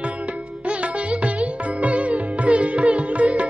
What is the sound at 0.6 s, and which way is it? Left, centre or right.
Music, right.